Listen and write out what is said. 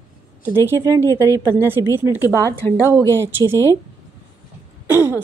तो देखिए फ्रेंड, ये करीब 15 से 20 मिनट के बाद ठंडा हो गया है अच्छे से।